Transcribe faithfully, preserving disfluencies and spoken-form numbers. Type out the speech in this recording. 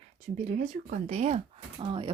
준비를 해줄 건데요. 어,